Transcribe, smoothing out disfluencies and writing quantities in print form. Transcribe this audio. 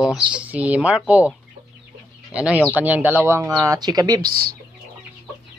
Si Marco. Ano, yung kanyang dalawang Chika Bibs.